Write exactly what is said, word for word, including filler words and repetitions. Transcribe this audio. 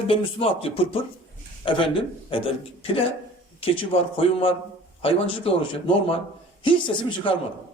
Benim üstüme atlıyor pır pır. Efendim, e, pire, keçi var, koyun var, hayvancılıkla uğraşıyor. Normal. Hiç sesimi çıkarmadım.